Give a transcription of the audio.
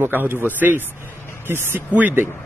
No carro de vocês, que se cuidem.